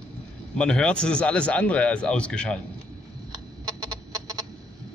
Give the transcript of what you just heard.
Man hört, es ist alles andere als ausgeschaltet.